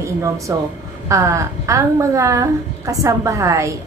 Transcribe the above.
Umiinom. So, ang mga kasambahay.